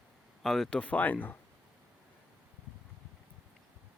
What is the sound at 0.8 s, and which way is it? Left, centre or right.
Speech, centre.